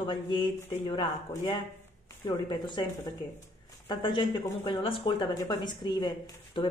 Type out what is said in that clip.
Tovagliette, gli oracoli, eh? Io lo ripeto sempre perché tanta gente comunque non l'ascolta, perché poi mi scrive dove.